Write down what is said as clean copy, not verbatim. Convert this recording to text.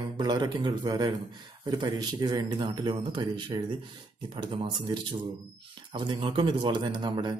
പിള്ളേരൊക്കെ ഗൾഫുകാരായിരുന്നു. അവർ പരീക്ഷയ്ക്ക് വേണ്ടി നാട്ടിൽ വന്ന് പരീക്ഷ എഴുതി ഇപ്പം അടുത്ത മാസം തിരിച്ചു പോകും. അപ്പം നിങ്ങൾക്കും ഇതുപോലെ തന്നെ നമ്മുടെ